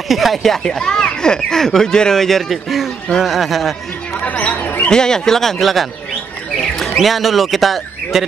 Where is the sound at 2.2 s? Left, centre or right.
Centre.